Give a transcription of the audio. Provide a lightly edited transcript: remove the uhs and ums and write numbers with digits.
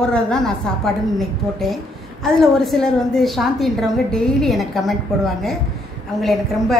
போடுறது தான் நான் சாப்பாடுன்னு இன்றைக்கி போட்டேன். அதில் ஒரு சிலர் வந்து சாந்தின்றவங்க டெய்லி எனக்கு கமெண்ட் போடுவாங்க. அவங்கள எனக்கு ரொம்ப